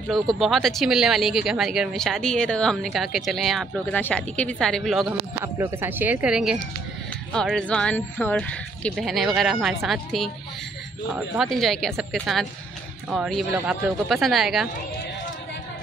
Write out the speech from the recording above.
लोगों को बहुत अच्छी मिलने वाली है क्योंकि हमारे घर में शादी है, तो हमने कहा कि चलें आप लोगों के साथ शादी के भी सारे व्लॉग हम आप लोगों के साथ शेयर करेंगे। और रिजवान और की बहनें वगैरह हमारे साथ थीं और बहुत इंजॉय किया सबके साथ। और ये व्लॉग आप लोगों को पसंद आएगा।